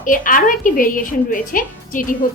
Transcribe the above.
এর আরও একটি ভেরিয়েশন রয়েছে, যেটি হচ্ছে।